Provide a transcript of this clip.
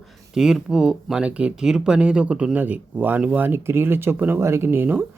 తీర్పు, మనకి తీర్పు అనేది ఒకటి ఉన్నది. వాని వాని క్రియలు చొప్పున వారికి నేను.